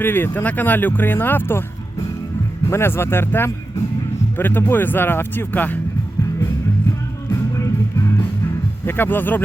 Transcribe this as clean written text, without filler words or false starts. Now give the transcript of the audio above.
Привіт! Ти на каналі Україна Авто. Мене звати Артем. Перед тобою зараз автівка, яка була зроблена.